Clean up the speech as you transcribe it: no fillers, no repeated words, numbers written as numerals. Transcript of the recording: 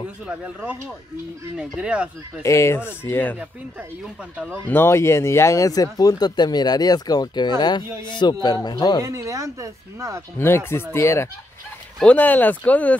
Y un su labial rojo y negrea sus pestañas. Es cierto. Pinta y un pantalón. No, Jenny, ya en ese punto te mirarías como que, mira, súper mejor. La Jenny de antes, nada. No existiera. Una de las cosas.